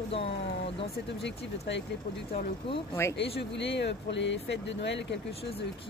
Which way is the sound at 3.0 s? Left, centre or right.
Left.